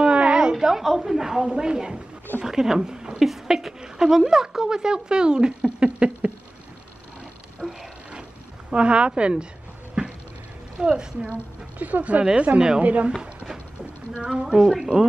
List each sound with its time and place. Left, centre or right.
0.0 s a sound: right
0.8 s speech: centre
1.4 s a woman's voice: right
7.6 s a sound: centre
8.6 s a woman's voice: right
10.0 s a sound: right
10.8 s a woman's voice: right
11.8 s a woman's voice: right
14.2 s a woman's voice: right
14.6 s speech: centre